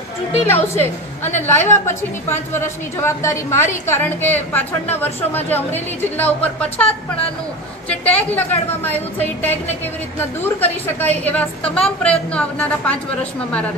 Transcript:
ચૂંટી લાવશે અને લાવ્યા પછીની 5 વર્ષની જવાબદારી મારી, કારણ કે પાછળના વર્ષોમાં જે અમરેલી જિલ્લા ઉપર પછાતપણાનું જે ટેગ લગાડવામાં આવ્યું છે એ ટેગને કેવી રીતના દૂર કરી શકાય એવા તમામ પ્રયત્નો આવનારા 5 વર્ષમાં મારા.